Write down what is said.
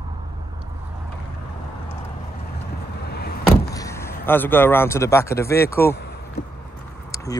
As we go around to the back of the vehicle, you